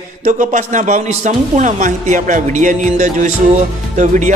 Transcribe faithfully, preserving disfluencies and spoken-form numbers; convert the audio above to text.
તો કપાસના ભાવની સંપૂર્ણ માહિતી આપણે આ વિડીયોની અંદર જોઈશું. તો વિડીયો.